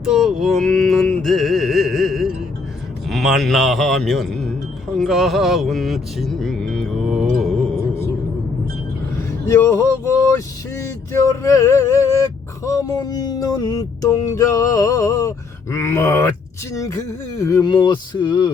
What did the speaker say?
없는데 만나면 반가운 친구. 여고 시절에 검은 눈동자 멋진 그 모습.